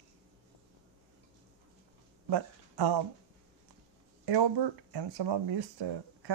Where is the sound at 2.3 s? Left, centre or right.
Right.